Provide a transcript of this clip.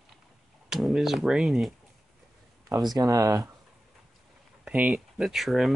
It is raining. I was gonna paint the trim.